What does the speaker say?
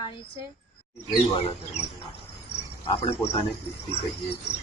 છે. જય વાલા ધર્મજનો, આપણે પોતાને ખ્રિસ્તી કહીએ છીએ.